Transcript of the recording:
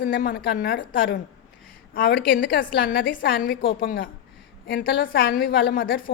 మనకు అన్నాడు తరుణ్. ఆవిడకి ఎందుకు అసలు అన్నది శాన్వి కోపంగా. ఇంతలో శాన్వి వాళ్ళ మదర్.